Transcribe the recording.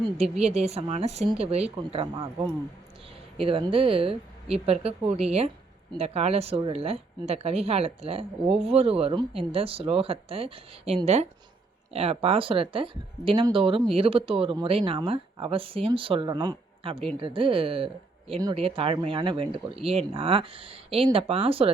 திவ்ய தேசமான சிங்கவேள் குன்றமாகும். இது இப்போ இருக்கக்கூடிய இந்த கால சூழலில், இந்த கலிகாலத்தில் ஒவ்வொருவரும் இந்த ஸ்லோகத்தை, இந்த பாசுரத்தை தினம்தோறும் 21 முறை நாம் அவசியம் சொல்லணும் அப்படின்றது என்னுடைய தாழ்மையான வேண்டுகோள். ஏன்னா இந்த பாசுர.